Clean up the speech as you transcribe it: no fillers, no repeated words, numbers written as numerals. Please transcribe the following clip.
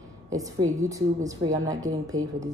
It's free. YouTube is free. I'm not getting paid for these.